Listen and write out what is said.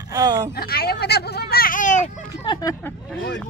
Oh. Ayaw mo na bumaba eh.